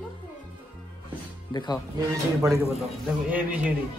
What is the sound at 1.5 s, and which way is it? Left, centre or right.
Speech, centre.